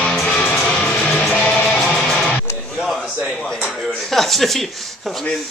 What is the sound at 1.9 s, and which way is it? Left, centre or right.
Music, centre.